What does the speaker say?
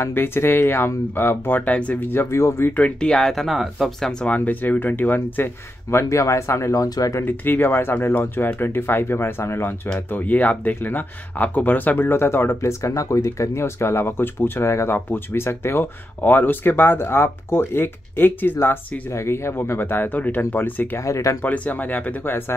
बेच रहे हैं हम बहुत टाइम से, जब वीवो V20 आया था ना तब से हम सामान बेच रहे हैं। V21 से 1 भी हमारे सामने लॉन्च हुआ है, 23 भी हमारे सामने लॉन्च हुआ है, 25 भी हमारे सामने लॉन्च हुआ है। तो ये आप देख लेना, आपको भरोसा बिल्ड होता है तो ऑर्डर प्लेस करना, कोई दिक्कत नहीं है। उसके अलावा कुछ पूछना रहेगा तो आप पूछ भी सकते हो। और उसके बाद आपको एक चीज़ लास्ट चीज़ रह गई है, वो मैं बता देता हूँ। रिटर्न पॉलिसी क्या है। रिटर्न पॉलिसी हमारे यहाँ पे देखो ऐसा।